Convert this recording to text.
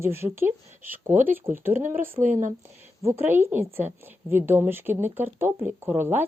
Жуків шкодить культурним рослинам. В Україні це відомий шкідник картоплі.